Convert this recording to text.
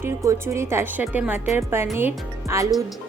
কচুরি, তার সাথে মাটার পনির, আলু।